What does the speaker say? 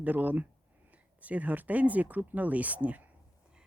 Це гортензії крупнолисні.